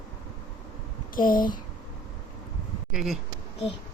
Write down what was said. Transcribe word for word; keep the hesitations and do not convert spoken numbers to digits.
Okay. Okay, okay. Okay.